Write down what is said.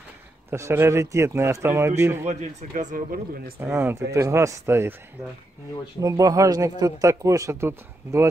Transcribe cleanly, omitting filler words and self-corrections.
Это ж раритетный автомобиль. Владельца газового оборудования стоит. А, тут и газ стоит. Да, не очень. Ну, багажник тут такой, что тут два.